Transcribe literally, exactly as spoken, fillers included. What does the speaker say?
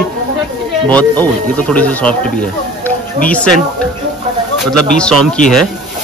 बहुत। ओह, ये तो थोड़ी सी सॉफ्ट भी है। बीस सेंट मतलब बीस सोम की है।